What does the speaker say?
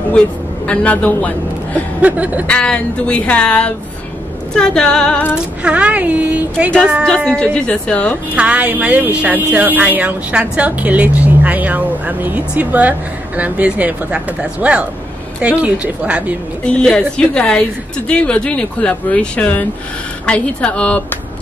With another one. And we have, ta-da! Hi! Hey guys! Just introduce yourself. Hi, my name is Chantel Anyanwu. Chantel Kelechi Anyanwu. I'm a YouTuber and I'm based here in Port Harcourt as well. Thank you, Uche, for having me. Yes, you guys, today we're doing a collaboration. I hit her up.